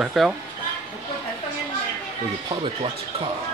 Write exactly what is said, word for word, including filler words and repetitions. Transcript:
할까요? 여기 파베 도아치카.